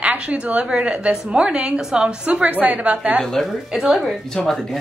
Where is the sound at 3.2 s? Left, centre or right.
Centre.